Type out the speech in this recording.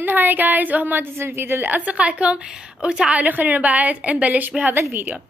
النهاية guys، وهم دزوا الفيديو لاصدقائكم، وتعالوا خلونا بعد نبلش بهذا الفيديو.